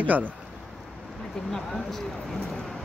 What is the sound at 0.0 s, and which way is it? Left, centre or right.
Speech, right.